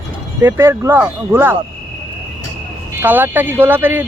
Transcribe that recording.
পেঁপের গোলাপ কালারটা কি গোলাপেরই?